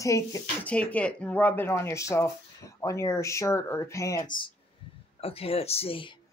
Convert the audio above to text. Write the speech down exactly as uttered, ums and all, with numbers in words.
Take, take it and rub it on yourself, on your shirt or your pants. Okay, let's see.